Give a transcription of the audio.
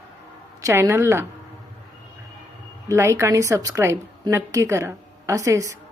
चॅनलला लाईक आणि सबस्क्राईब नक्की करा. असेच.